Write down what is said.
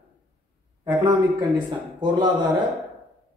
Economic condition, பொருளாதார.